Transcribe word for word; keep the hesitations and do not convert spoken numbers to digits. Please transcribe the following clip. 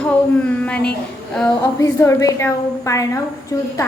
মানে অফিস ধরবে, এটাও পারে না।